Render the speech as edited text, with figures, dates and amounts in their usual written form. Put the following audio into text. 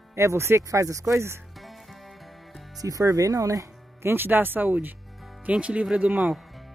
É você que faz as coisas? Se for ver, não, né? Quem te dá a saúde? Quem te livra do mal?